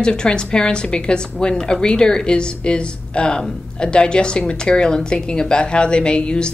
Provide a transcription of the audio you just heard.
Of transparency, because when a reader is digesting material and thinking about how they may use